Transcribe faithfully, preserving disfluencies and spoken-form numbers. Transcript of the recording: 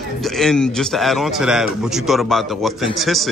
And just to add on to that, what you thought about the authenticity.